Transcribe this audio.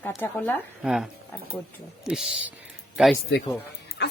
কাঁচা কলা। হ্যাঁ। আর কচু। ইস গাইস, দেখো।